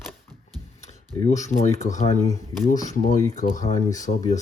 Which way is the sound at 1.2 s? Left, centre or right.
Left.